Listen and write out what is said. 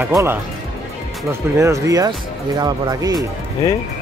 Cola. Los primeros días llegaba por aquí, ¿eh?